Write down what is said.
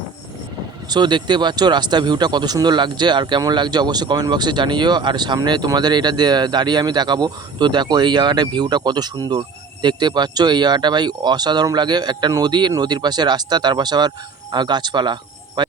So দেখতে পাচ্ছ রাস্তার ভিউটা কত সুন্দর লাগছে, আর কেমন লাগছে অবশ্যই কমেন্ট বক্সে জানিও। আর সামনে তোমাদের এটা দাঁড়িয়ে আমি দেখাবো। তো দেখো এই জায়গাটায় ভিউটা কত সুন্দর দেখতে পাচ্ছ। এই জায়গাটা ভাই অসাধারণ লাগে, একটা নদী, নদীর পাশে রাস্তা, তার পাশে আবার গাছপালা। ভাই।